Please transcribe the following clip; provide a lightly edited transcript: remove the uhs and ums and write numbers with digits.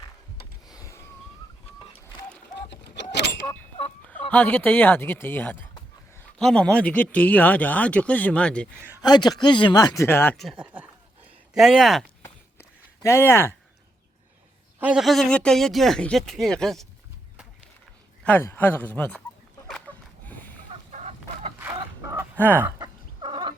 Hadi git de ye hadi, git de ye hadi. Tamam hadi git de ye hadi. Hadi kızım hadi. Hadi kızım hadi hadi. Derya. Derya. Hadi kızım git de ye diyor. Git ye kız. Hadi hadi kızım hadi. Ha.